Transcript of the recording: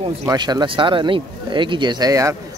माशाल्लाह सारा नहीं एक ही जैसा है यार।